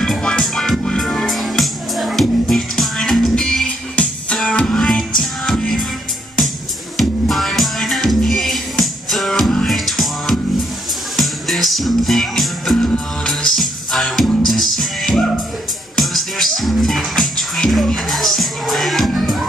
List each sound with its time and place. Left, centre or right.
0.0 s music: centre
3.9 s music: centre
4.6 s music: centre
7.0 s music: centre
12.7 s music: centre
13.6 s music: centre